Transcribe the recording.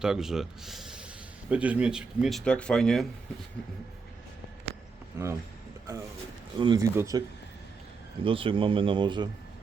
Tak, że będziesz mieć tak fajnie. No. Mamy widoczek. Widoczek mamy na morze.